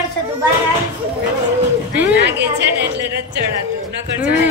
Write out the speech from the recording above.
લાગે છે ને એટલે નથી ચડાતું, નકર.